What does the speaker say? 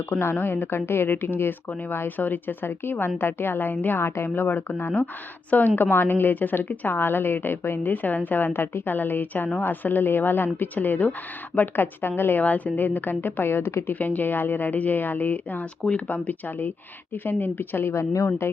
పడుకున్నాను. ఎందుకంటే ఎడిటింగ్ చేసుకొని వాయిస్ ఓవర్ ఇచ్చేసరికి 1:30 అలా అయింది. ఆ టైంలో పడుకున్నాను. సో ఇంకా మార్నింగ్ లేచేసరికి చాలా లేట్ అయిపోయింది. 7, 7:30కి అలా లేచాను. అసలు లేవాలి అనిపించలేదు, బట్ ఖచ్చితంగా లేవాల్సిందే. ఎందుకంటే పయోధికి టిఫిన్ చేయాలి, రెడీ చేయాలి, స్కూల్కి పంపించాలి, టిఫిన్ తినిపించాలి, ఇవన్నీ ఉంటాయి.